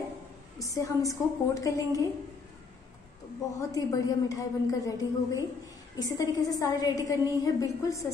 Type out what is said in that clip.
उससे हम इसको कोट कर लेंगे। तो बहुत ही बढ़िया मिठाई बनकर रेडी हो गई। इसी तरीके से सारी रेडी करनी है, बिल्कुल।